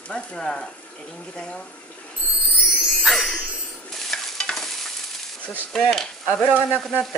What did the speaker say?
まずはエリンギだよ。そして油がなくなった。